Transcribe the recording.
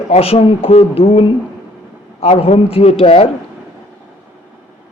অসংখ্য দুন আর home theatre.